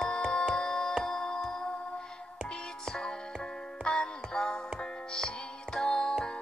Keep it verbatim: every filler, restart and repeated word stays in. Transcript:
玉从鞍马西东。